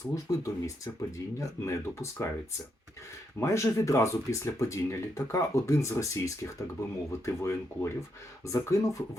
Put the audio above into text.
Служби до місця падіння не допускаються. Майже відразу після падіння літака один з російських, так би мовити, воєнкорів закинув.